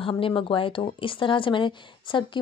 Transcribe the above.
हमने मंगवाए। तो इस तरह से मैंने सबकी।